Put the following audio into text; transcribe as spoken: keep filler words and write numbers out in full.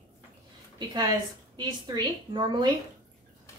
Because these three normally